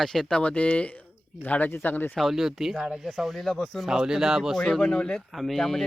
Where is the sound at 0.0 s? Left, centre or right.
Centre.